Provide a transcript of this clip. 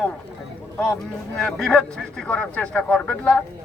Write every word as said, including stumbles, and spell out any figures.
বিভেদ সৃষ্টি করার চেষ্টা করবেন না।